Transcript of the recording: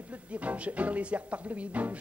Bleu dit rouge, et dans les airs par bleu il bouge.